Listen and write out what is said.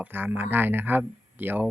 ถามมาได้นะครับ เดี๋ยว